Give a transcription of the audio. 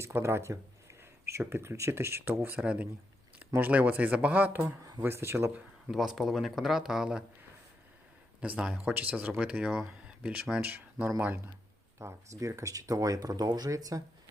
Квадратів, щоб підключити щитову всередині. Можливо, це і забагато, вистачило б 2,5 квадрата, але не знаю, хочеться зробити його більш-менш нормально. Так, збірка щитової продовжується.